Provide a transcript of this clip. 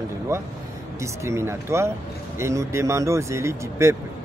De loi discriminatoire et nous demandons aux élus du peuple.